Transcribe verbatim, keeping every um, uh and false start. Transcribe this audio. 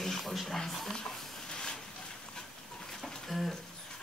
Konferanstır.